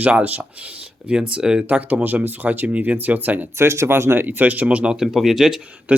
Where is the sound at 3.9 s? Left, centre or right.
Right.